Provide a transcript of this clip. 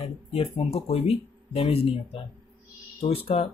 Earphone को कोई भी डैमेज नहीं होता है। तो इसका।